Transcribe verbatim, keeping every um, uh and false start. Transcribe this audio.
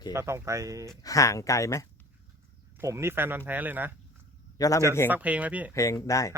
ก็ต้องไป ห่างไกลไหม ผมนี่แฟนพันธุ์แท้เลยนะ ยอดรักมีเพลง จะสักเพลงไหมพี่ เพลงได้